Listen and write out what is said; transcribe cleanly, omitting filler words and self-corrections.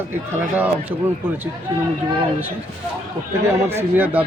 এই খেলাটা অংশগ্রহণ করেছি তৃণমূল যুব কংগ্রেসের। প্রত্যেকে আমার সিনিয়র দাদা।